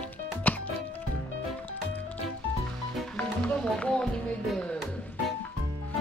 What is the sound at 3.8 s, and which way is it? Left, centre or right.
Music, left.